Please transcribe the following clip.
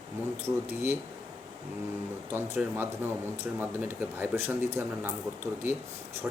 মন্ত্র দিয়ে, তন্ত্রের মাধ্যমে বা মন্ত্রের মাধ্যমে এটাকে ভাইব্রেশন দিতে আপনার নাম গোত্র দিয়ে।